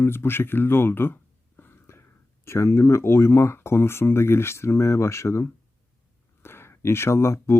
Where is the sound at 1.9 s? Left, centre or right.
Left.